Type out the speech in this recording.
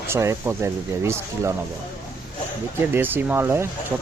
171 રૂપિયા 20 કિલોનો ભાવ. देखिए, देसी माल है।